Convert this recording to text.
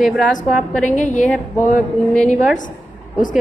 ज़ेबरास को आप करेंगे, ये है मेनी बर्ड्स। उसके।